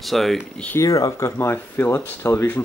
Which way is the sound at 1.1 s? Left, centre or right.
Left.